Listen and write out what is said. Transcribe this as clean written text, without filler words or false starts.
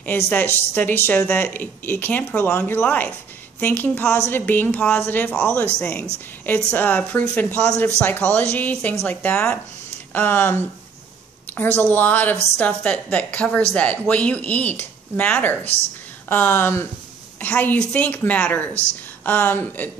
Is that studies show that it can prolong your life. Thinking positive, being positive, all those things. It's proof in positive psychology, things like that. There's a lot of stuff that covers that. What you eat matters. How you think matters.